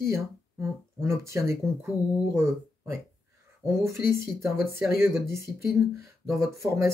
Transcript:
Hein. On obtient des concours. Ouais. On vous félicite, hein, votre sérieux, votre discipline dans votre formation.